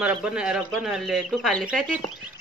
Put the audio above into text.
ربنا الدفعة اللي فاتت.